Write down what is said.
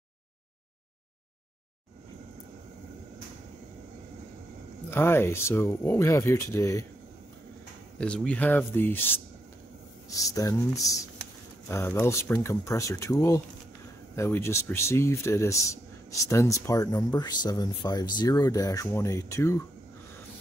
Hi, so what we have here today is we have the Stenz valve spring compressor tool that we just received. It is Stenz part number 750-182.